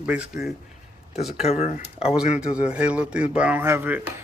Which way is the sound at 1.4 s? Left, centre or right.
Left.